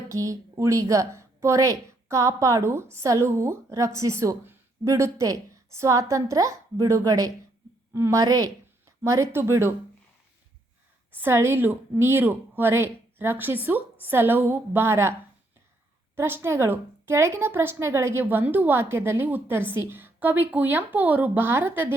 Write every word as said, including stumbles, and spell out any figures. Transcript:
ಉಳಿಗ. ಪೊರೆ ಕಾಪಾಡು, ಸಲಹು, ರಕ್ಷಿಸು. ಬಿಡುತ್ತೆ ಸ್ವಾತಂತ್ರ್ಯ, ಬಿಡುಗಡೆ. ಮರೆ ಮರೆತು ಬಿಡು. ಸಳಿಲು ನೀರು, ಹೊರೆ, ರಕ್ಷಿಸು, ಸಲಹು, ಭಾರ. ಪ್ರಶ್ನೆಗಳು. ಕೆಳಗಿನ ಪ್ರಶ್ನೆಗಳಿಗೆ ಒಂದು ವಾಕ್ಯದಲ್ಲಿ ಉತ್ತರಿಸಿ. ಕವಿ ಕುವೆಂಪು ಅವರು ಭಾರತ.